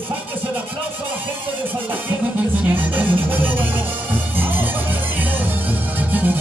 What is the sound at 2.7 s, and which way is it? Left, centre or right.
Music, right.